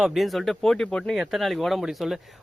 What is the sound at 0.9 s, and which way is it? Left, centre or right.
Speech, left.